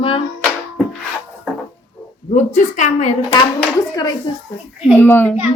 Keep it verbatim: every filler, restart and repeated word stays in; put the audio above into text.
मग रोजचेच काम आहे, काम रोजच करायचं असतं. मग.